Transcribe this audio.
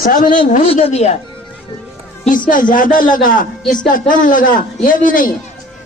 सब ने मिल के दिया, किसका ज्यादा लगा किसका कम लगा ये भी नहीं है।